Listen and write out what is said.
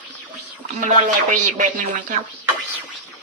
มันอร่อยไปอีกแบบหนึ่งนะครับ